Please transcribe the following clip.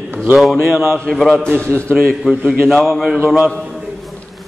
За ония наши брати и сестри, които ги няма между нас.